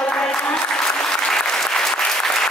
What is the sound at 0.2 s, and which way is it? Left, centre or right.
Applause, centre.